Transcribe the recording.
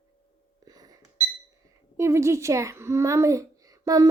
I widzicie, mamy.